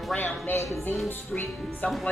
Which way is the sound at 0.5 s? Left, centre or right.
Left.